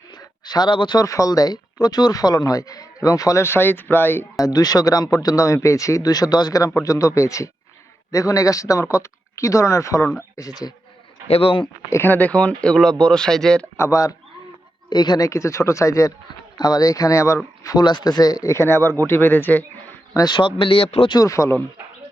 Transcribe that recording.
সারা বছর ফল দেয়, প্রচুর ফলন হয় এবং ফলের সাইজ প্রায় 200 গ্রাম পর্যন্ত আমি পেয়েছি, 210 গ্রাম পর্যন্ত পেয়েছি। দেখুন এই গাছটাতে আমার কত কী ধরনের ফলন এসেছে। এবং এখানে দেখুন এগুলো বড় সাইজের, আবার এখানে কিছু ছোট সাইজের, আবার এখানে আবার ফুল আসতেছে, এখানে আবার গুটি বেঁধেছে, মানে সব মিলিয়ে প্রচুর ফলন।